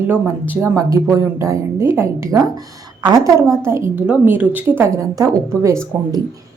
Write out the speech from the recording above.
మంచిగా మగ్గిపోయి ఉంటాయండి లైట్గా. ఆ తర్వాత ఇందులో మీ రుచికి తగినంత ఉప్పు వేసుకోండి.